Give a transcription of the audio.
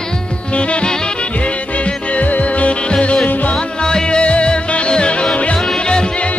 የኔንስ ማናየው? የአንጀቴ።